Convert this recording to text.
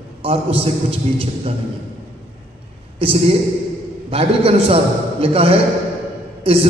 और उससे कुछ भी छिपता नहीं है। इसलिए बाइबल के अनुसार लिखा है,